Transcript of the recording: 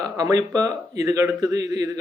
அமைப்பாக இதுக்கு அடுத்தது இதுக்கு.